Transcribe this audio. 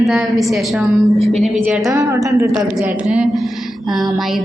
എന്താ വിശേഷം? പിന്നെ വിജയേട്ടൻ അവിടെ ഉണ്ട് കേട്ടോ. വിജയേട്ടന് മൈദ.